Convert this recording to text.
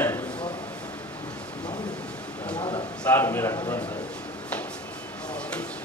Sir మీరు అక్కడ sir.